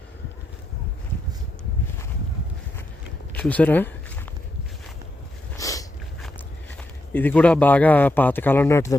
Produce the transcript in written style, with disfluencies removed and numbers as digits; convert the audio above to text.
చూసారా, ఇది కూడా బాగా పాతకాలం నాటిది.